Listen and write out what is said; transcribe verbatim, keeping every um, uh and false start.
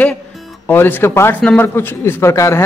और इसका parts number कुछ इस प्रकार है।